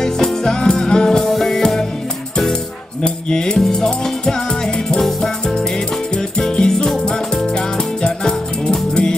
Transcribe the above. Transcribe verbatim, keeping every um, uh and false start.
ศึกษาเราเรียน หนึ่งหญิงสองชายผูกพันเหตุเกิดที่สุพรรณกาญจนบุรี